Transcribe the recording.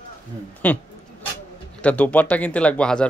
একটা দোপাট্টা কিনতে লাগবে হাজার।